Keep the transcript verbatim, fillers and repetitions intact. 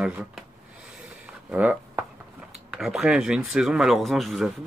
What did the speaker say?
Voilà. Après, j'ai une saison, malheureusement, je vous avoue.